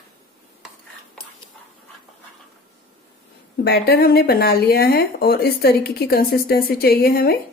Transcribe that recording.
Batter हमने बना लिया है और इस तरीके की कंसिस्टेंसी चाहिए हमें।